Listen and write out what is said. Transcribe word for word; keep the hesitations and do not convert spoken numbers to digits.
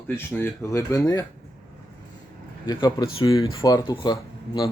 Автоматичної глибини, яка працює від фартуха на.